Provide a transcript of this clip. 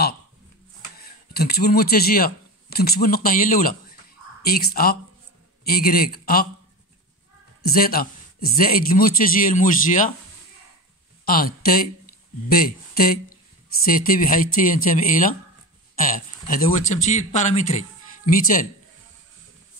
A. تنكتبوا المتجهة، تنكتبوا النقطة هي الأولى X A Y A Z A زائد المتجهة الموجهة A T B T C T بحيث T ينتمي إلى R. هذا هو التمثيل البارامتري. مثال.